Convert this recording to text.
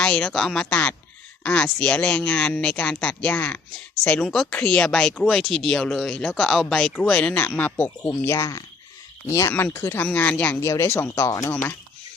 แล้วก็เอามาตัด เสียแรงงานในการตัดหญ้าใส่ลุงก็เคลียร์ใบกล้วยทีเดียวเลย แล้วก็เอาใบกล้วยนั้นนะมาปกคลุมหญ้า เนี้ยมันคือทำงานอย่างเดียวได้สองต่อนึกออกไหม